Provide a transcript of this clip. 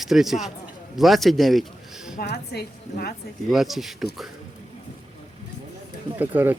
30. 29. 20, 20. 20 штук. Ну, така.